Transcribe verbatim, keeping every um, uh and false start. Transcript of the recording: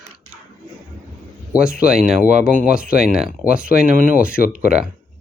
ওয়াসওয়াইনা, ওয়া এবং ওয়াসওয়াইনা, ওয়াসওয়াইনা মানে ওসিয়ত করা।